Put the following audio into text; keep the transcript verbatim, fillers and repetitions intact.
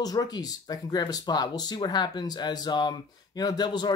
Rookies that can grab a spot. We'll see what happens as, um, you know, Devils are